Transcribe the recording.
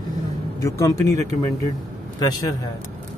जो company recommended pressure है।